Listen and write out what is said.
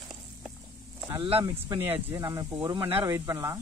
நல்லா மிக்ஸ் பண்ணியாச்சு. நம்ம இப்போ 1 மணி நேரம் வெயிட் பண்ணலாம்.